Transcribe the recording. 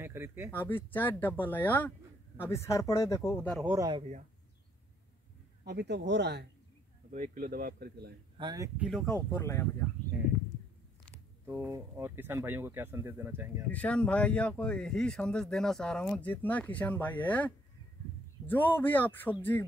खरीद के? अभी 4 डब्बा लाया, अभी सर पड़े देखो उधर हो रहा है भैया, अभी तो हो रहा है। तो 1 किलो दवा आप खरीद के लाए? हाँ, 1 किलो का ऊपर लाया भैया। तो और किसान भाइयों को क्या संदेश देना चाहेंगे आप? किसान भाइयों को यही संदेश देना चाह रहा हूँ, जितना किसान भाई है जो भी आप सब्जी।